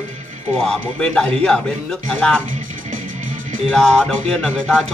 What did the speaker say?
của một bên đại lý ở bên nước Thái Lan. Thì là đầu tiên là người ta cho.